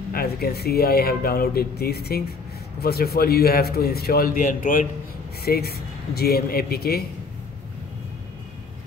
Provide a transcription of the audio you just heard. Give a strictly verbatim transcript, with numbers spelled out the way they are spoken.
As you can see, I have downloaded these things. First of all, you have to install the Android six G M A P K.